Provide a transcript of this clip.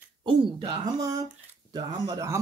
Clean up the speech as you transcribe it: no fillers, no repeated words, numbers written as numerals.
Oh, da haben wir.